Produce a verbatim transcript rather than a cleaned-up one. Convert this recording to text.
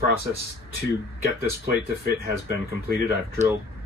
Process to get this plate to fit has been completed. I've drilled